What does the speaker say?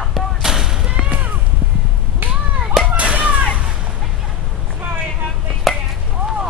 2, 1. Oh my God! Sorry, I have late reaction.